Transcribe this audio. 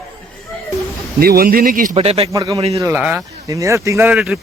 ನೀವು ಒಂದಿನಕ್ಕೆ ಇಷ್ಟು ಬಟ್ಟೆ ಪ್ಯಾಕ್ ಮಾಡ್ಕೊಂಡ್ ಬಂದಿದ್ದೀರಲ್ಲ, ನಿಮ್ದು ಏನಾದ್ರು ತಿಂಗಳ ಟ್ರಿಪ್.